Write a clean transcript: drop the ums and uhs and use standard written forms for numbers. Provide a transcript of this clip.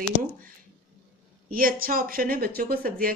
रही हूँ। ये अच्छा ऑप्शन है बच्चों को सब्जियां।